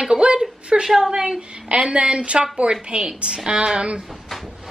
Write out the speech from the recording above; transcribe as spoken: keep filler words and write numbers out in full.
Of wood for shelving, and then chalkboard paint. Um,